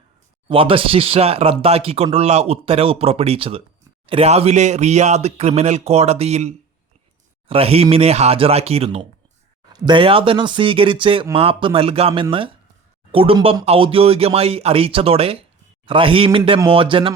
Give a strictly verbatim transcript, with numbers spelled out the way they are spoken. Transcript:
വധശിക്ഷ റദ്ദാക്കിക്കൊണ്ടുള്ള ഉത്തരവ് പുറപ്പെടുവിച്ചത്. രാവിലെ റിയാദ് ക്രിമിനൽ കോടതിയിൽ റഹീമിനെ ഹാജരാക്കിയിരുന്നു. ദയാധനം സ്വീകരിച്ച് മാപ്പ് നൽകാമെന്ന് കുടുംബം ഔദ്യോഗികമായി അറിയിച്ചതോടെ റഹീമിന്റെ മോചനം.